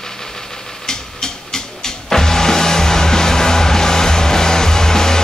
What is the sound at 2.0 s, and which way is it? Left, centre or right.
Music, centre.